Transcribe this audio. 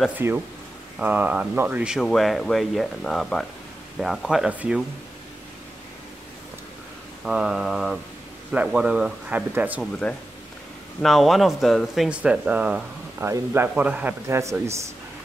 A few. I'm not really sure where yet, but there are quite a few blackwater habitats over there. Now, one of the things that are in blackwater habitats is